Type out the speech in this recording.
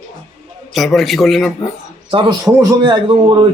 তারপরে কি করলেন আপনারা? তারপর সঙ্গে সঙ্গে একদম ওর ওই।